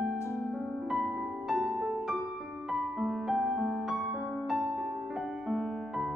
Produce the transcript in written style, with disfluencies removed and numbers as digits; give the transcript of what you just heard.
(no speech)